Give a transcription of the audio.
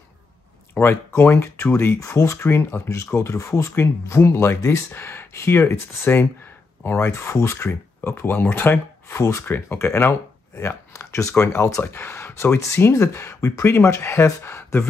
All right, going to the full screen. Let me just go to the full screen, boom, like this. Here it's the same. All right, full screen. Up one more time, full screen. Okay, and now, yeah, just going outside. So it seems that we pretty much have the